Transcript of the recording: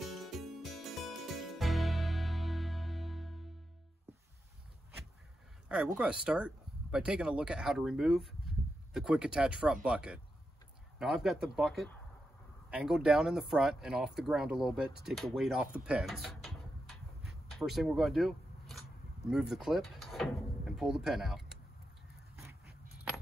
All right, we're going to start by taking a look at how to remove the quick attach front bucket. Now I've got the bucket angled down in the front and off the ground a little bit to take the weight off the pins. First thing we're going to do, remove the clip and pull the pin out.